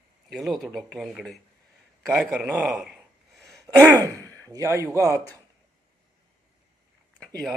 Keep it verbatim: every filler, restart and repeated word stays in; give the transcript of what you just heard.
गेलो होतो डॉक्टरांकडे. काय करणार या युगात? या.